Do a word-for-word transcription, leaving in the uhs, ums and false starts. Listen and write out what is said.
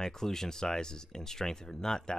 My occlusion size and strength are not that.